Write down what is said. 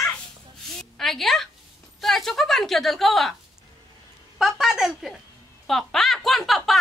आ गया तोरा चोकोपान के देलकौ? पप्पा देलकै। पप्पा? कोन पप्पा?